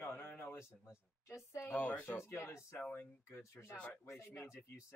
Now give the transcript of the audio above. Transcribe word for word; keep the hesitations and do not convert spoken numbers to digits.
No, no, no, no. Listen, listen. Just say Oh, The Merchants so- Guild is selling goods for survival, which No, say no. means if you